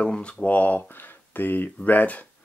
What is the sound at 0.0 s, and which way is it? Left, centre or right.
Speech, centre.